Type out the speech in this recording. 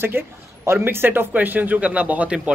सके, और mix set of questions जो करना बहुत इंपॉर्टेंट।